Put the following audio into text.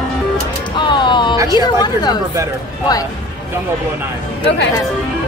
Actually, I like Oh, either one of those. your number better. What? Don't go below 9. Okay.